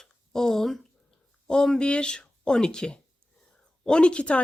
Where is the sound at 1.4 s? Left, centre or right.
Centre.